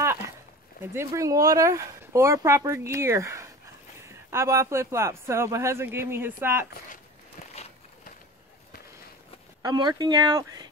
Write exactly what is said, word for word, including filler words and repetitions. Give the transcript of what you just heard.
And didn't bring water or proper gear. I bought flip-flops, so my husband gave me his socks. I'm working out.